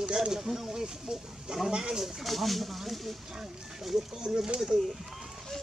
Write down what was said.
នៅក្នុង Facebook បានយកកូនវាមួយទៅ។